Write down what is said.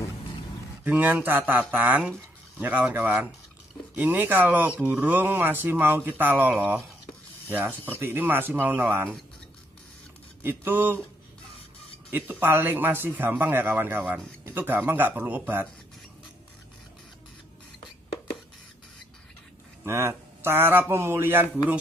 Dengan catatan ya kawan-kawan, ini kalau burung masih mau kita loloh ya, seperti ini masih mau nelan, itu paling masih gampang ya kawan-kawan. Itu gampang, nggak perlu obat. Nah, cara pemulihan burung.